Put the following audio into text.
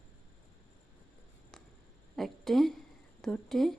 একটি, দুটি।